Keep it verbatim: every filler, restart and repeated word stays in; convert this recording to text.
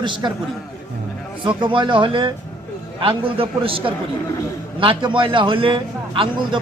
পরিষ্কার করি। চোখে ময়লা হলে আঙ্গুল দিয়ে পরিষ্কার করি, নাকে ময়লা হলে আঙ্গুল দিয়ে।